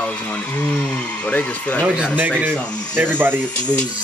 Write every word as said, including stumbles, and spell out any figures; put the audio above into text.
On it. Mm. Or they just feel like they No, just gotta say negative. something. Yeah. Everybody loses.